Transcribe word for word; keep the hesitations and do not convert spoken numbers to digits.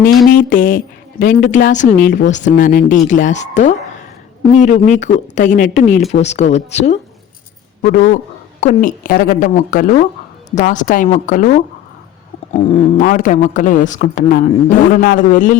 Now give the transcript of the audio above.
నేనైతే రెండు గ్లాసులు నీళ్ళు పోస్తున్నానండి ఈ గ్లాస్తో. మీరు మీకు తగినట్టు నీళ్ళు పోసుకోవచ్చు. ఇప్పుడు కొన్ని ఎర్రగడ్డ ముక్కలు, దోసకాయ ముక్కలు, మామిడికాయ ముక్కలు వేసుకుంటున్నానండి. మూడు నాలుగు వెల్లుల్లి.